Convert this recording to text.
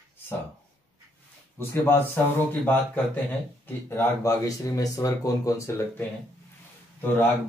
सा। उसके बाद स्वरों की बात करते हैं कि राग बागेश्वरी में स्वर कौन कौन से लगते हैं। तो राग